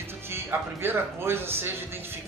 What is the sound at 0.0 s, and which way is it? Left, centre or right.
Speech, right.